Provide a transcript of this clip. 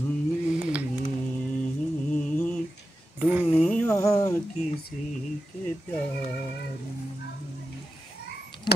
नहीं, दुनिया किसी के प्यार में।